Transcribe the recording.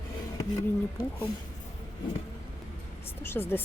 І Вінні-Пухом. 160.